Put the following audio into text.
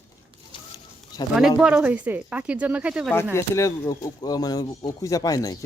অনেক বড় হয়েছে, পাখির জন্য খাইতে পারি না। পাখি আসলে মানে ও খুঁজে পায় নাই।